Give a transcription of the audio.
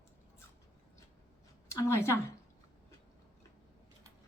อร่อยจ้ะ